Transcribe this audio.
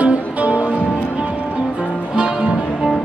(no speech)